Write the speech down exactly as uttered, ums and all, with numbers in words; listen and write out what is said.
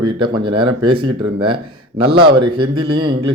கிட்ட கொஞ்சம் நேரம் பேசிக்கிட்டு இருந்தேன். நல்லா அவர் ஹிந்திலையும் இங்கிலீஷ்.